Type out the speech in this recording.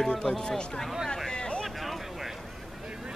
They played the first game.